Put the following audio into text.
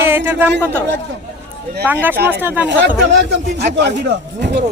এটার দাম কত? পাঙ্গাস মাছটার দাম কত? একদম 300 টাকা।